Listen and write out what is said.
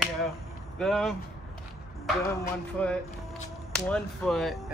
Go. Boom, boom, 1 foot, 1 foot.